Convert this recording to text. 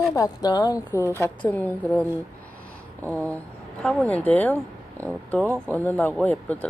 봤던 그 같은 그런 화분인데요. 또 은은하고 예쁘더라고요.